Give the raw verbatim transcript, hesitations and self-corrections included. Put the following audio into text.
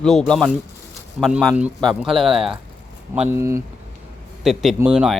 ลูบแล้วมัน มันมันแบบเขาเรียกอะไรอ่ะ มัน ติดติดมือหน่อย